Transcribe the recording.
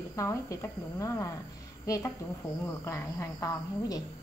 Tối thì tác dụng nó là gây tác dụng phụ ngược lại hoàn toàn nha quý vị.